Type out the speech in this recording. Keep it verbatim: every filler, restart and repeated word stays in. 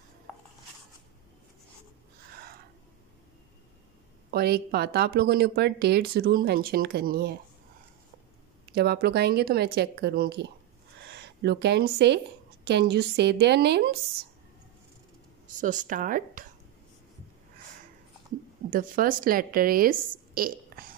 और एक बात, आप लोगों ने ऊपर डेट ज़रूर मेंशन करनी है। जब आप लोग आएंगे तो मैं चेक करूँगी। Look and say, can you say their names? So start. The first letter is A.